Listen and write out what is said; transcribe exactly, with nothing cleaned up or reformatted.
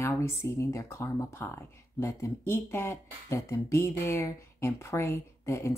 Receiving their karma pie. Let them eat that, let them be there, and pray that in